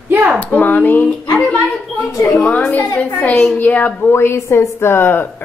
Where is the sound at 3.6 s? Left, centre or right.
Left.